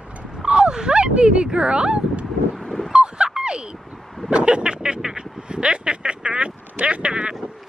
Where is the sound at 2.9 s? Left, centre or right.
Right.